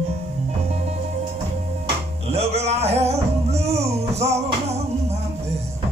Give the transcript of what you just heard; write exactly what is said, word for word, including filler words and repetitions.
Little girl, I have blues all around my bed.